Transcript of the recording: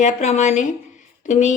याप्रमाणे तुम्ही.